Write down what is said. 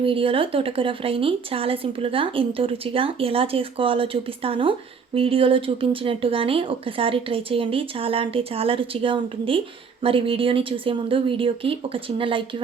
వీడియోలో తోటకూర ఫ్రైని చాలా సింపుల్గా ఎంతో రుచిగా ఎలా చేసుకోవాలో చూపిస్తాను. వీడియోలో చూపించినట్టుగానే ఒక్కసారి ట్రై చేయండి, చాలా అంటే చాలా రుచిగా ఉంటుంది. మరి వీడియోని చూసే ముందు వీడియోకి ఒక చిన్న లైక్.